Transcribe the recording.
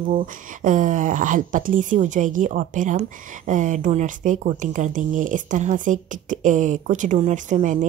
वो पतली सी हो जाएगी और फिर हम डोनट्स पे कोटिंग कर देंगे। इस तरह से कुछ डोनट्स पे मैंने।